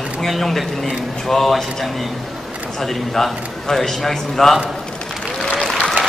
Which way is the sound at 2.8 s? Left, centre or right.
Centre.